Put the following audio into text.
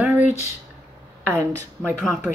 Marriage and my property.